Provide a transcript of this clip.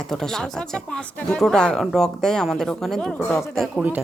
এতটা শাক আছে। দুটো ডগ দেয় আমাদের ওখানে, দুটো ডগ দেয় 20 টাকা।